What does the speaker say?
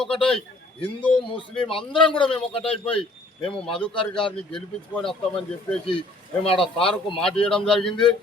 ఒకటై హిందూ ముస్లిం అందరం కూడా మేము ఒకటైపోయి మేము మధుకర్ గారిని గెలిపించుకొని వస్తామని చెప్పేసి మేము ఆడ సారుకు మాట ఇవ్వడం జరిగింది.